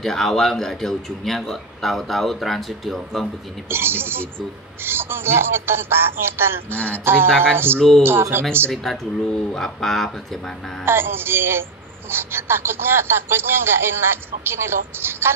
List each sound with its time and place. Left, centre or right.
0.0 s a man's voice: centre
3.6 s speech: right
7.2 s speech: centre
7.5 s speech: right
8.8 s a man's voice: centre
10.9 s speech: right